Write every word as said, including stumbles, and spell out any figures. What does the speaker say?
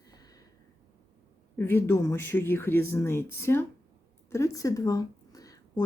Відомо, що їх різниця тридцять два.